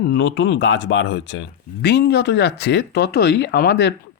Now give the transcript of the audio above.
নতুন গাছ বার হয়েছে। দিন যত যাচ্ছে ততই আমাদের।